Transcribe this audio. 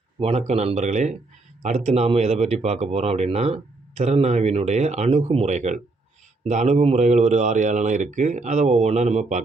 வணக்கம் நண்பர்களே. அடுத்து நாம் எதை பற்றி பார்க்க போகிறோம் அப்படின்னா, திறனாய்வினுடைய அணுகுமுறைகள். இந்த அணுகுமுறைகள் ஒரு 6-7 இருக்குது. அதை ஒவ்வொன்றா நம்ம பார்க்க.